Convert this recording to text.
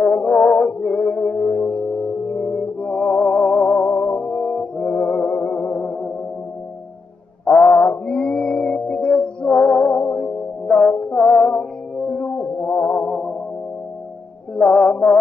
Ești viață. Aripi de zori dacă-aș lua, la